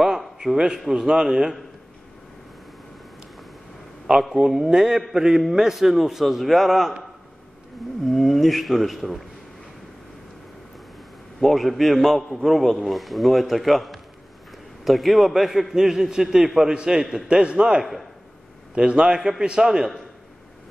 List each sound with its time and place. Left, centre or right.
0.8 s a man's voice: centre
4.1 s a man's voice: centre
8.0 s a man's voice: centre
11.3 s a man's voice: centre
16.7 s a man's voice: right